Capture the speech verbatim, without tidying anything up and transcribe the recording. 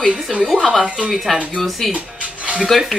Listen, we all have our story times. You'll see. We go through.